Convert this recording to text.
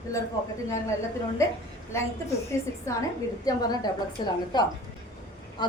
ഇതിലൊരു പോക്കറ്റും കാര്യങ്ങളും എല്ലാത്തിനും ഉണ്ട്. ലെങ്ത് 56 ആണ്. വിഡ്ത്ത് ഞാൻ പറഞ്ഞ XXL ആണ് കേട്ടോ.